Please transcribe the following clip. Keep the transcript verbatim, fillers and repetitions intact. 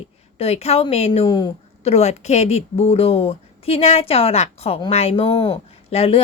โดยเข้าเมนู ตรวจเครดิตบูโร ที่หน้าจอหลักของ MyMo แล้วเลือก